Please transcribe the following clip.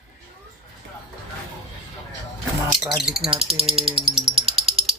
Mga project natin.